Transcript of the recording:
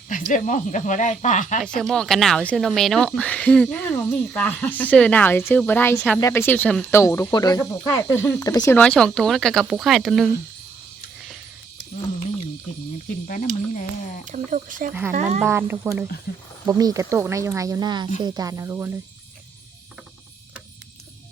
ไปเสื้อมองกันมาได้ปลา ไปซื้อหม้องกันหนาวซื้อโนเมโนะ ยังมันบ่มีปลา ซื้อหนาวซื้อบ่ได้ช้ำได้ไปซิวชมโตทุกคนเลย ได้กระปุกไข่ตัวนึง แต่ไปซิวน้อยสองตัวแล้วก็กับปูไข่ตัวหนึง มันมีกินกินไปนะมันนี่แหละ ทำถูกแซ่บ อาหารบ้านๆทุกคนเลยบ่มีกระโตกนะอยู่หาอยู่หน้าเซจานนะทุกคนเลย